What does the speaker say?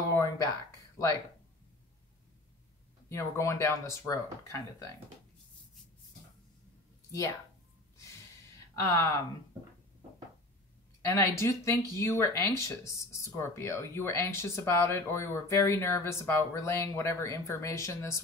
Going back. Like, you know, we're going down this road kind of thing. Yeah. And I do think you were anxious, Scorpio. You were anxious about it, or you were very nervous about relaying whatever information this